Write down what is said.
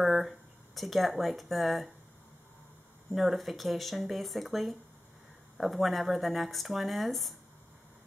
To get like the notification basically of whenever the next one is.